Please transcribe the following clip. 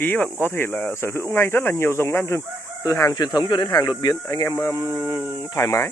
Ký và cũng có thể là sở hữu ngay rất là nhiều dòng lan rừng, từ hàng truyền thống cho đến hàng đột biến, anh em thoải mái.